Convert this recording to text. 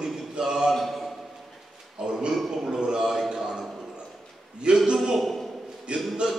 தான் அவர் விருப்பம் உள்ளவராய் காணப்படுகிறார். எதுவும் எந்த